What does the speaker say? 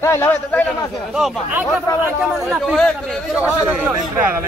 Tráela, vete, tráela más. Toma. Hay que medir la pipa también. La entrada.